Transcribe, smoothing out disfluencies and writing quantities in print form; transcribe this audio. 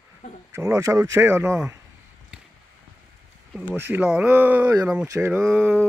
Tseem loj tshaj lub tsheb os no. Mus si los lawm, yuav los mus tsev lawm.